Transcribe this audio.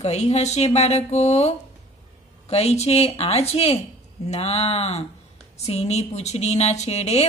કઈ હશે બાળકો? કઈ છે? આ છે? ના, સિંહની પૂંછડીના છેડે.